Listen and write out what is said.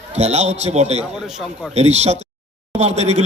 খেলা হচ্ছে বটে, এর সাথে।